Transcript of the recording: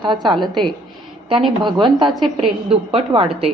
चालते त्याने भगवंताचे प्रेम दुप्पट वाढते.